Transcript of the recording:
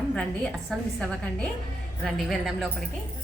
రండి, అస్సలు మిస్ అవ్వకండి. రండి వెళ్దాం లోపలికి.